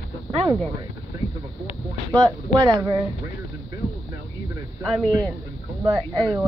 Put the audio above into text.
I don't get it. But whatever. I mean, but anyway.